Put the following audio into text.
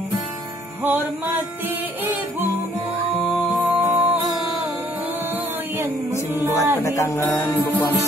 Hormati ibumu yang Sing buat pada kangen Ibu.